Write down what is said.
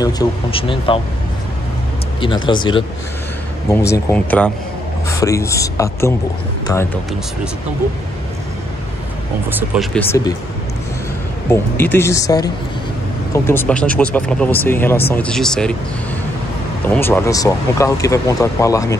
Aqui é o Continental. E na traseira vamos encontrar freios a tambor, tá? Então temos freios a tambor, como você pode perceber. Bom, itens de série. Então temos bastante coisa para falar para você em relação a itens de série. Então vamos lá, olha só. Um carro que vai contar com alarme.